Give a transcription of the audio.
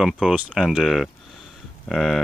Compost and